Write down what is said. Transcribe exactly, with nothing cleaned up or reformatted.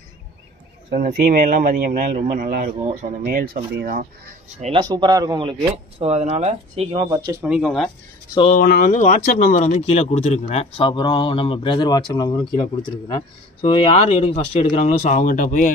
So இந்த ஃபீமேல்லாம் பார்த்திங்க அப்படின்னா ரொம்ப நல்லாயிருக்கும். ஸோ அந்த மேல்ஸ் அப்படி தான். ஸோ எல்லாம் சூப்பராக இருக்கும் உங்களுக்கு. ஸோ அதனால் சீக்கிரமாக பர்ச்சேஸ் பண்ணிக்கோங்க. ஸோ நான் வந்து வாட்ஸ்அப் நம்பர் வந்து கீழே கொடுத்துருக்குறேன். ஸோ அப்புறம் நம்ம பிரதர் வாட்ஸ்அப் நம்பரும் கீழே கொடுத்துருக்குறேன். ஸோ யார் எடுக்க ஃபஸ்ட்டு எடுக்கிறாங்களோ ஸோ அவங்ககிட்ட போய்.